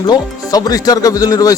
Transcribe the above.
Sub రిజిస్ట్రార్గా విధులు.